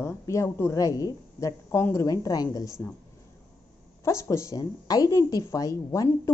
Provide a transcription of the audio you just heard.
We have to write that congruent triangles now. First question, identify 1 to